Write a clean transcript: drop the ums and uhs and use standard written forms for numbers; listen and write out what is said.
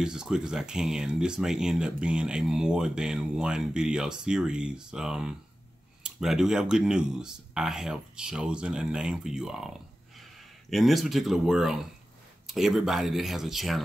This as quick as I can. This may end up being a more than one video series, but I do have good news. I have chosen a name for you all. In this particular world, everybody that has a channel